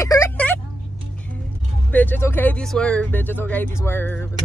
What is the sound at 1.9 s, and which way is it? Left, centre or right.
Speech, centre.